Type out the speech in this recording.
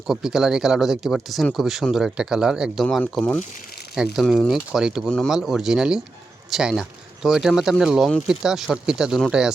Copy colour, এই কালারটা দেখতে পারতেছেন, খুবই সুন্দর একটা কালার, একদম আনকমন, একদম ইউনিক, কোয়ালিটিপূর্ণ মাল, অরিজিনালি চায়না। তো এটার মধ্যে আপনার লং পিতা, শর্ট পিতা দুটোটাই আছে।